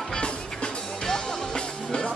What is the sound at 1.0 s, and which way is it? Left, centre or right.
Music, left.